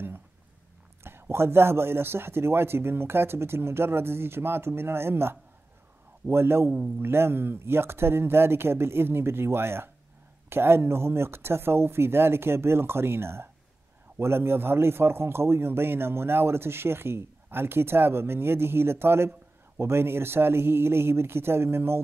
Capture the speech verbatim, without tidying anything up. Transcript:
وقد ذهب إلى صحة روايته بالمكاتبة المجردة جماعة من الأئمة، ولو لم يقترن ذلك بالإذن بالرواية، كأنهم اكتفوا في ذلك بالقرينة. ولم يظهر لي فرق قوي بين مناولة الشيخ الكتاب من يده للطالب وبين إرساله إليه بالكتاب من موضع.